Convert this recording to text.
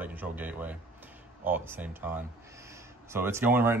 Control gateway all at the same time. So it's going right